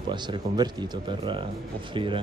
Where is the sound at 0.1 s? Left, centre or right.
Centre.